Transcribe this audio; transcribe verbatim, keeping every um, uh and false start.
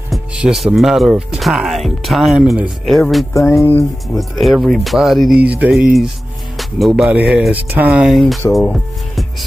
It's just a matter of time. Timing is everything with everybody these days. Nobody has time, so it's